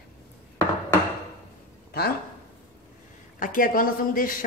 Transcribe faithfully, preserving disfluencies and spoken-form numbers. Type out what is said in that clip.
Tá? Aqui agora nós vamos deixar.